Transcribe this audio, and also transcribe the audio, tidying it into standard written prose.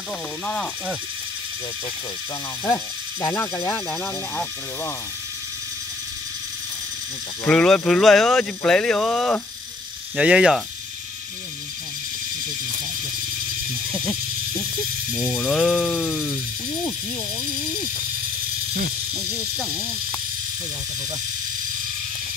Để nó cái để nó mẹ. Plư lôi ơ chỉ plei đi ô. Nhớ nhớ nhớ. Mù nó.